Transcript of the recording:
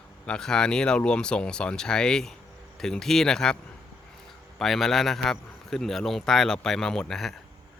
ราคานี้เรารวมส่งสอนใช้ถึงที่นะครับ ไปมาแล้วนะครับ ขึ้นเหนือลงใต้เราไปมาหมดนะฮะ